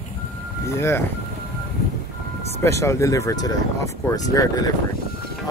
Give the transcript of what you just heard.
Yeah. Special delivery today. Of course, your delivery.